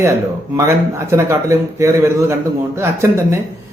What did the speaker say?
അറിയാലോ, മകൻ അച്ഛനെക്കാട്ടിലും കയറി വരുന്നത് കണ്ടും കൊണ്ട് അച്ഛൻ തന്നെ